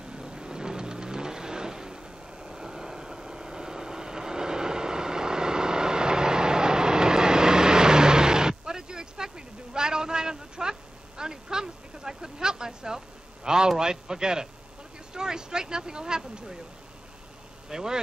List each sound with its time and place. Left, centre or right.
0.1 s vehicle: right
9.8 s a sound: centre
17.6 s speech: centre